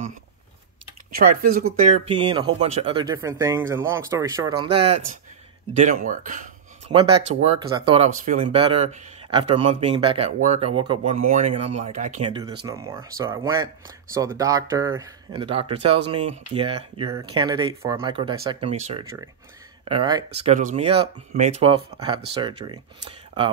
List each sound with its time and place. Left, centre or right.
1.1 s speech: right; by 4.6 s centre
5.7 s speech: right